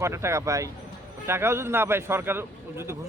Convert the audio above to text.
কয়টা টাকা পাই, টাকাও যদি না পাই, সরকার যদি।